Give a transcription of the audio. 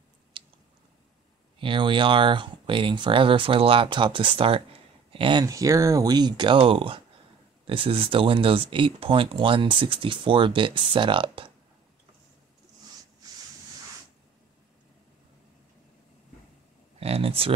Here we are, waiting forever for the laptop to start, and here we go. This is the Windows 8.1 64-bit setup. And it's